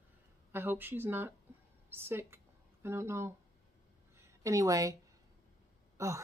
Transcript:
I hope she's not sick. I don't know. Anyway, oh,